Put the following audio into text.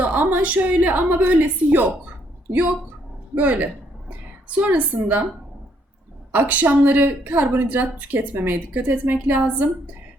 Ama şöyle ama böylesi yok. Yok böyle. Sonrasında akşamları karbonhidrat tüketmemeye dikkat etmek lazım.